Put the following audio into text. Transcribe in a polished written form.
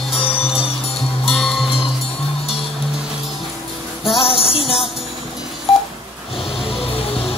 Basi na.